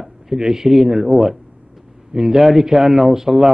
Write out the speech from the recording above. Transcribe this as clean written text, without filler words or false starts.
في العشرين الأول. من ذلك أنه صلى الله.